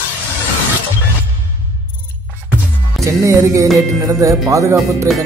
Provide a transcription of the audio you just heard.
சென்னை அருகே நேற்று நடந்த பாதுகாப்புத்துறை.